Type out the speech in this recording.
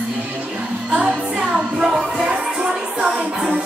Uptown, broke, that's 20 something.